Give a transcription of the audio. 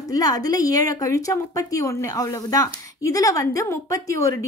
இல்லை, அதில் 7 கழிச்சா 31, அவ்வளவுதான். இதில் வந்து 31.